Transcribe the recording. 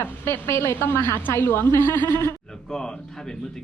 เป๊ะๆเลยต้องมาหาใจหลวงนะ แล้วก็ถ้าเป็นเมื่อ